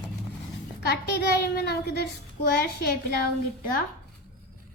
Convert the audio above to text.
Cut ചെയ്ത് കഴിയുമ്പോൾ നമുക്കിതൊരു സ്ക്വയർ ഷേപ്പിലാവും കിട്ടുക.